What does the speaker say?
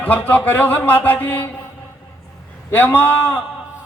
ખર્ચો કર્યો છે ને માતાજી, એમાં.